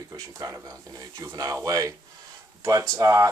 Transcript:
Cushion kind of in a juvenile way. But